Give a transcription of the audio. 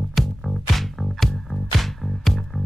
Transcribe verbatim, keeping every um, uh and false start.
(no speech)